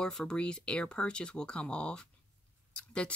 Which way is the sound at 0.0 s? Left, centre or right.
Centre.